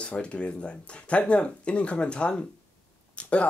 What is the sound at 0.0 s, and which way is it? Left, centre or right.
Speech, left.